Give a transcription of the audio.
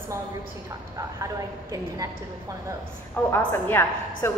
Small groups you talked about. How do I get connected with one of those? Oh, awesome. Yeah. So